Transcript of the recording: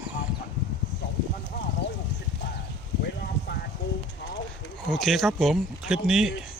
โอเคครับผมคลิปนี้